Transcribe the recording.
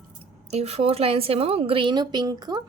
ఈ 4 లైన్స్ ఏమో green, pink.